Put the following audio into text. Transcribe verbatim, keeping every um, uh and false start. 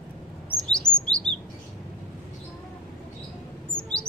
(no speech)